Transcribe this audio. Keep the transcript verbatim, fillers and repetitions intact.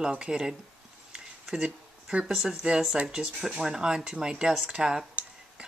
Located. For the purpose of this, I've just put one onto my desktop.